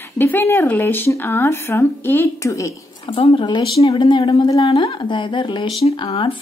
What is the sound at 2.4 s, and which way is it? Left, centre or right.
Speech, left.